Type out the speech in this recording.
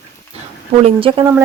പുളിഞ്ചിയൊക്കെ നമ്മൾ